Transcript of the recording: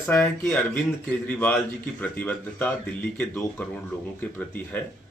ऐसा है कि अरविंद केजरीवाल जी की प्रतिबद्धता दिल्ली के 2 करोड़ लोगों के प्रति है।